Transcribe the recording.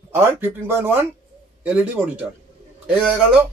আর 15.1 LED monitor. এই হয়ে গেল।